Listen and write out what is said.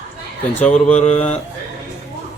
त्यांच्याबरोबर.